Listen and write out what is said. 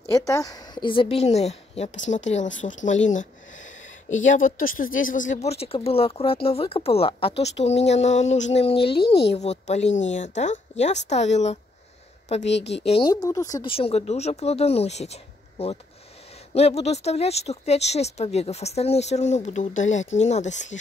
Это изобильная, я посмотрела, сорт малина. И я вот то, что здесь возле бортика было, аккуратно выкопала, а то, что у меня на нужной мне линии, вот по линии, да, я оставила побеги. И они будут в следующем году уже плодоносить. Вот. Но я буду оставлять штук 5-6 побегов. Остальные все равно буду удалять. Не надо.